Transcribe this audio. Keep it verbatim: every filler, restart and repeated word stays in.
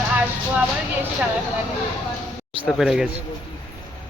আর ও আবার গিয়েছি টাকা ফেলা। বুঝতে পেরে গেছি।